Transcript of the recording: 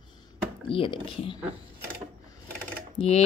ये देखें, ये।